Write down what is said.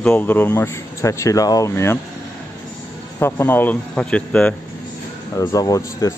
Doldurulmuş çəki ilə almayın. Tapın, alın paketdə zavod.